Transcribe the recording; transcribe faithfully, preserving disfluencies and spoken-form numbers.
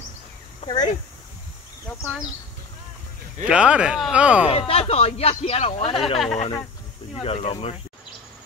Okay, ready? No pun? Got it. Oh. That's all yucky. I don't want it. You don't want it. You got it all mushy.